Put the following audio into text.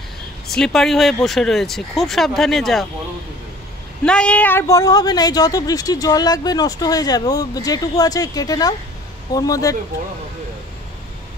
Slippery হয়ে বসে রয়েছে, খুব সাবধানে যাও। না, এ আর বড় হবে না, এই যত বৃষ্টির জল লাগবে নষ্ট হয়ে যাবে। ও যেটুকু আছে কেটে নাও, ওর মধ্যে। বড় হবে।